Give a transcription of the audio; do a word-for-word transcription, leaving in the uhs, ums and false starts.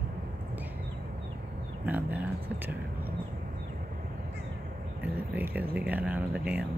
Now that's a turtle. Is it because he got out of the damn